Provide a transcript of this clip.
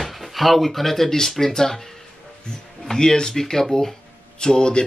How we connected this printer USB cable to the